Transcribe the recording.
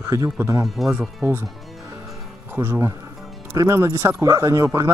Ходил по домам, лазил, ползал. Похоже, он. Примерно десятку где-то они его прогнали.